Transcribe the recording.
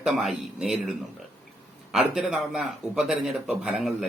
ശക്തമായി നേരിടുന്നുണ്ട്. അടുത്തിടെ നടന്ന ഉപതെരഞ്ഞെടുപ്പ് ഫലങ്ങളിലെല്ലാം.